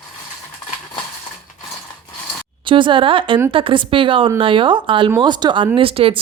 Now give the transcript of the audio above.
చూసారా ఎంత క్రిస్పీగా ఉన్నాయో. ఆల్మోస్ట్ అన్ని స్టేట్స్.